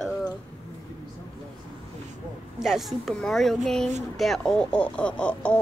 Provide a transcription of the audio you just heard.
That Super Mario game, that all.